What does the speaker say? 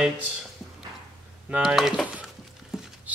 Knife.